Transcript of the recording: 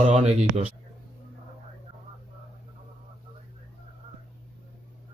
অনেকই করছে।